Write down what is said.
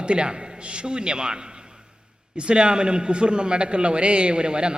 ത്തിലാണ്, ശൂന്യമാണ്. ഇസ്ലാമിനും കുഫറിനും ഇടക്കുള്ള ഒരേ ഒരു വര.